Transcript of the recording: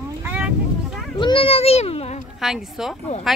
Bundan alayım mı? Hangisi o?